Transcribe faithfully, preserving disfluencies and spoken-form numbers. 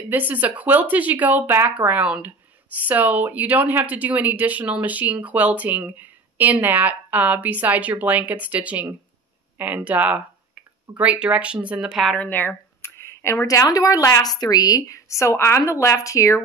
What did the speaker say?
This is a quilt as you go background, so you don't have to do any additional machine quilting in that uh, besides your blanket stitching. And uh, great directions in the pattern there. And we're down to our last three. So on the left here,